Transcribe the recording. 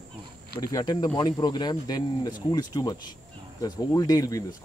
But if you attend the morning program, then the school is too much, because whole day will be in the school.